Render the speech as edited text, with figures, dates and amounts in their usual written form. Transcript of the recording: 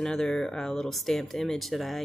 Another little stamped image that I